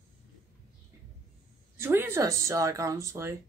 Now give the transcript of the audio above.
These wings are suck, honestly.